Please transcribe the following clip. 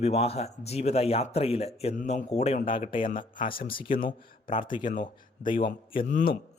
വിവാഹ ജീവിത യാത്രയിൽ എന്നും കൂടെ ഉണ്ടാകട്ടെ എന്ന് ആശംസിക്കുന്നു, പ്രാർത്ഥിക്കുന്നു. ദൈവം എന്നും